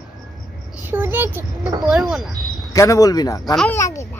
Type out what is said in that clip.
শুনেছি কিন্তু বলবো না। কেন বলবি না? গান ভালো লাগে না।